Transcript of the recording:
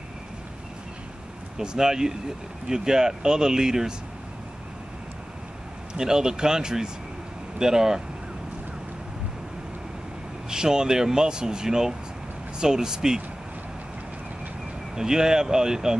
Because now you got other leaders in other countries that are showing their muscles, you know, so to speak. And you have a